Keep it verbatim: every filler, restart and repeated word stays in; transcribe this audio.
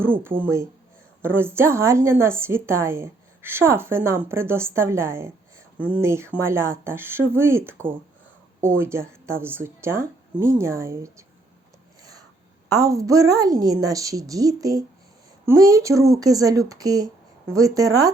Групу ми. Роздягальня нас вітає, шафи нам предоставляє. В них малята швидко одяг та взуття міняють. А в вбиральні наші діти миють руки залюбки, витирають.